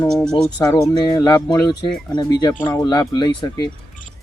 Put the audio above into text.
બહુ જ સારો અમને લાભ મળ્યો છે અને બીજા પણ આવો લાભ લઈ શકે.